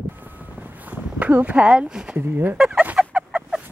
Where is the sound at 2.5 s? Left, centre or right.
Centre.